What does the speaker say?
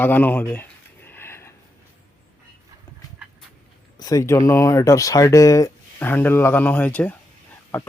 লাগানো হবে, সেই জন্য এটার সাইডে হ্যান্ডেল লাগানো হয়েছে। আর।